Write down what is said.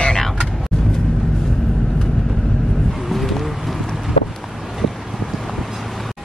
There now.